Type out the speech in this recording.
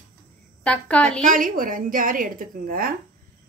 தக்காளி ஒரு 5-6 எடுத்துக்கோங்க.